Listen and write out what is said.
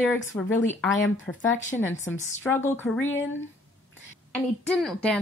Lyrics were really I am perfection and some struggle Korean. And he didn't dance.